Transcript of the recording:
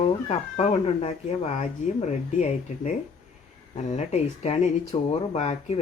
കപ്പ കൊണ്ടുണ്ടാക്കിയ ബാജിയും റെഡി ആയിട്ടുണ്ട്. നല്ല ടേസ്റ്റാണ്. ഇനി ചോറ് ബാക്കി.